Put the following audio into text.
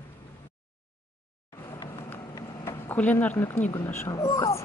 Кулинарную книгу нашел Лукас.